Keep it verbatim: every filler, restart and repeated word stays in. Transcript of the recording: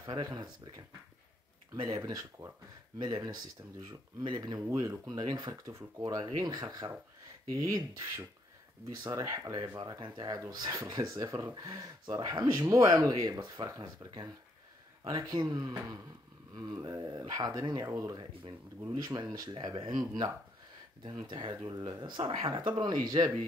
فريق نهضة بركان ما لعبناش الكره، ما لعبناش ال système de jeu، ما لعبنا والو، كنا غير نفركتو في الكره، غير نخرخرو، غير ندفشو. بصريح العبارة كان تعادل صفر لصفر. صراحة مجموعة من الغيابات في فريق نهضة بركان، ولكن الحاضرين يعوضوا الغائبين. ما تقولوليش ما عندناش اللعابه، عندنا. إذا تعادل صراحة نعتبره إيجابي.